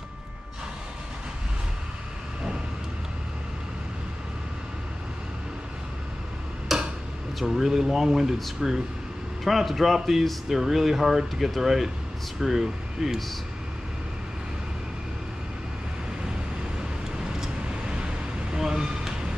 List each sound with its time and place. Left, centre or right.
6.7 s a sound: centre
7.3 s a man's voice: centre
17.4 s vehicle: right